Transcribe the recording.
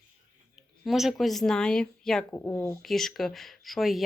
Може, хтось знає, як у кішки, що і.